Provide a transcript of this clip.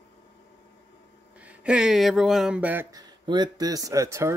Hey everyone, I'm back with this Atari.